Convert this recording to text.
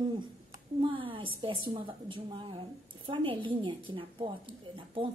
Uma espécie de uma flanelinha aqui na ponta.